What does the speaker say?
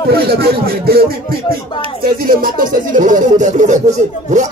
Prie, prie, prie. Saisis le marteau, saisis le marteau, détruis ses projets.